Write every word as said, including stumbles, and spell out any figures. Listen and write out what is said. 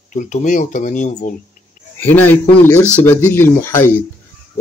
تلتمية وتمانين فولت. هنا هيكون ال earth بديل للمحايد.